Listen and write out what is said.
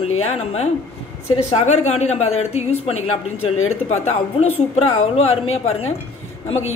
இல்லையா நம்ம, சரி சகருக்காண்டி நம்ம அதை எடுத்து யூஸ் பண்ணிக்கலாம் அப்படின்னு சொல்லி எடுத்து பார்த்தா அவ்வளோ சூப்பராக அவ்வளோ அருமையாக பாருங்கள். நமக்கு.